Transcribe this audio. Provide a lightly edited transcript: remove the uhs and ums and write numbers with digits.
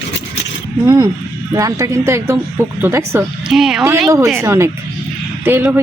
রানটা কিন্তু একদম পোক্ত, দেখছো? হ্যাঁ, অনেক তেলও হয়েছে, অনেক তেলও।